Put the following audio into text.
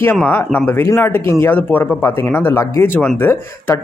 முக்கியமாக நம்ம வெளிநாட்டுக்கு எங்கேயாவது போகிறப்ப பார்த்தீங்கன்னா அந்த லக்கேஜ் வந்து